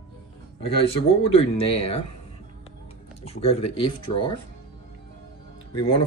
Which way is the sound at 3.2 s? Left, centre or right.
Centre.